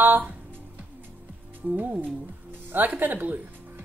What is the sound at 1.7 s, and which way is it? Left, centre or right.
Speech, right.